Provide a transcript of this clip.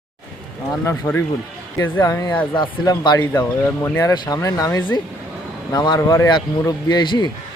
আমার নাম শরীফুল। ঠিক আছে, আমি যাচ্ছিলাম বাড়ি যাবো, এবার মনিয়ারের সামনে নামেছি, নামার পরে এক মুরব্বী এসি।